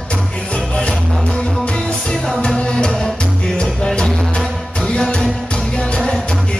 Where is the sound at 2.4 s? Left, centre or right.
Left.